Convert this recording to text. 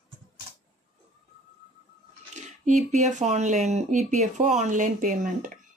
EPF online, EPFO online payment.